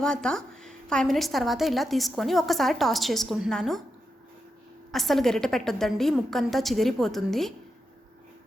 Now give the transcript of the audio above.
తర్వాత 5 మినిట్స్ తర్వాత ఇలా తీసుకొని ఒక్కసారి టాస్ చేసుకుంటున్నాను. అస్సలు గరిటె పెట్టొద్దండి, ముక్కంతా చిదిరిపోతుంది.